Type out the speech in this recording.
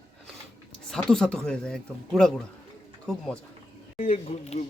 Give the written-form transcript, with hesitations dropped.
ছাতু ছাতু হয়ে যায় একদম গুঁড়া গুঁড়া, খুব মজা।